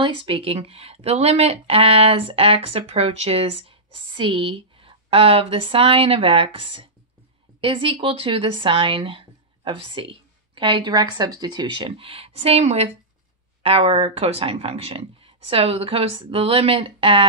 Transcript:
Speaking, the limit as x approaches c of the sine of x is equal to the sine of c. Okay, direct substitution. Same with our cosine function. So the limit